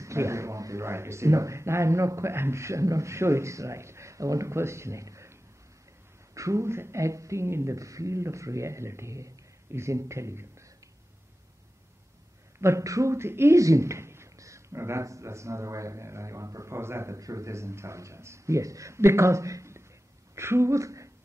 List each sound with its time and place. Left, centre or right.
0.0 s speech: right
12.5 s speech: right